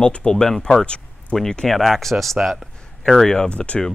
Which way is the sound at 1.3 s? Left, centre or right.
Centre.